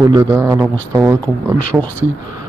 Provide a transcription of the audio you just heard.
كل ده على مستواكم الشخصي.